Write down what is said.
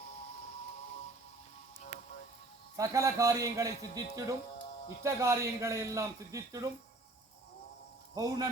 சகல காரியங்களை சித்தித்திடும், இஷ்ட காரியங்களை எல்லாம் சித்தித்திடும். பௌர்ணமி.